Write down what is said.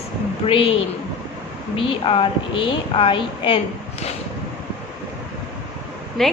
Brain, BRAIN.